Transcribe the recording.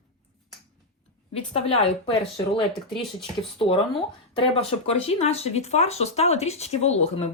Відставляю перший рулетик трішечки в сторону. Треба, щоб коржі наші від фаршу стали трішечки вологими.